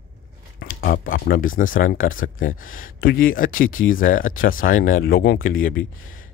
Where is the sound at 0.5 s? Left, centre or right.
Left.